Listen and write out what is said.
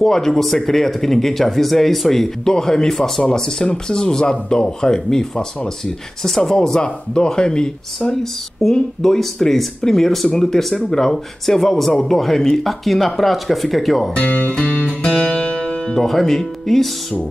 Código secreto que ninguém te avisa é isso aí. Dó, ré, mi, fá, sol, lá, si. Você não precisa usar dó, ré, mi, fá, sol, lá, si. Você só vai usar dó, ré, mi. Só isso. 1, 2, 3. Primeiro, segundo, terceiro grau. Você vai usar o dó, ré, mi aqui na prática, fica aqui, ó. Dó, ré, mi. Isso.